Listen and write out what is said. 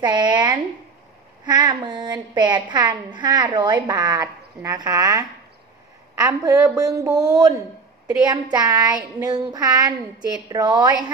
158,500 บาทนะคะ อำเภอบึงบูรเตรียมจ่าย 1,700